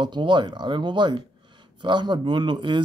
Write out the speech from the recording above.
Mobile، عن الموبايل. فأحمد بيقول له is.